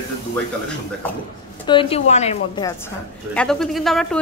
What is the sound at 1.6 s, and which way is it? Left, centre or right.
A woman's voice, centre.